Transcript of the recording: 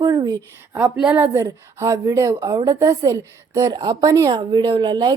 आपल्याला जर हा व्हिडिओ आवडत असेल तर आपण या व्हिडिओला लाईक.